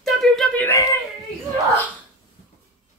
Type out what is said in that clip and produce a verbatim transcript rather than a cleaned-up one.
W W E!